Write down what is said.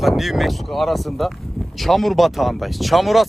New Mexico arasında çamur batağındayız. Çamura.